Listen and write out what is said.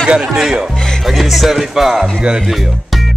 You got a deal. I give you 75. You got a deal.